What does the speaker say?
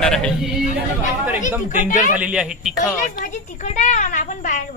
आहे तर एकदम डेंजर झालेली आहे, तिखट. भाजी तिखट आहे आणि आपण बाहेर.